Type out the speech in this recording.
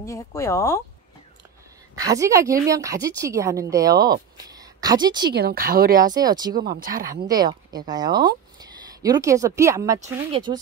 정리했고요. 가지가 길면 가지치기 하는데요. 가지치기는 가을에 하세요. 지금 하면 잘 안 돼요. 얘가요. 이렇게 해서 비 안 맞추는 게 좋습니다.